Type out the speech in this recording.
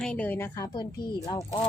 ให้เลยนะคะ เพื่อนพี่เราก็